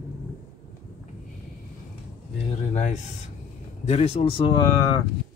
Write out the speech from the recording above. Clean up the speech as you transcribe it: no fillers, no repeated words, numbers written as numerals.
Very nice. There is also a